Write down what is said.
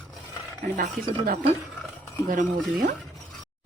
आणि बाकीचं दूध आपण गरम होऊ देऊया.